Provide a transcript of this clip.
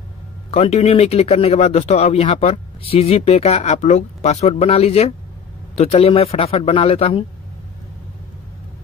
Continue में click करने के बाद दोस्तों अब यहाँ पर CG पे का आप लोग पासवर्ड बना लीजिए। तो चलिए मैं फटाफट बना लेता हूँ।